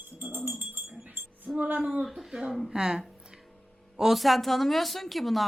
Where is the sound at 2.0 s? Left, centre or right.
Centre.